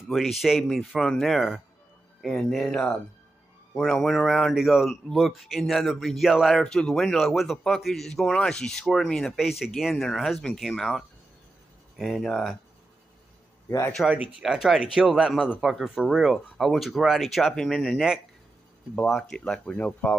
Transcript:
What he saved me from there. And then when I went around to go look in the yell at her through the window, like, what the fuck is going on? She squirted me in the face again. Then her husband came out. And yeah, I tried to kill that motherfucker for real. I went to karate chop him in the neck. He blocked it like with no problem.